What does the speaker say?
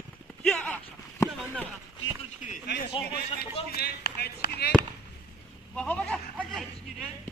Ya. Nima? Qilish kerak. Qaytish kerak, qaytish kerak. Vahob aka, aka. Qaytish kerak.